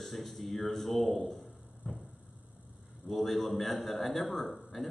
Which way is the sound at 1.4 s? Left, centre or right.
Left.